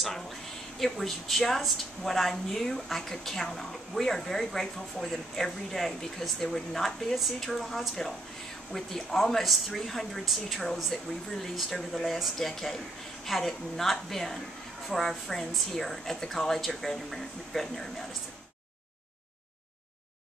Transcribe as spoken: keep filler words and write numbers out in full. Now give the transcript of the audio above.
It was just what I knew I could count on. We are very grateful for them every day because there would not be a sea turtle hospital with the almost three hundred sea turtles that we've released over the last decade had it not been for our friends here at the College of Veterinary, Veterinary Medicine.